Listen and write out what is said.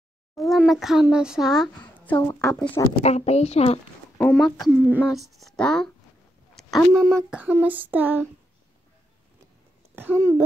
Kamasa so Oma Kamasta Amama Kamasta. Come.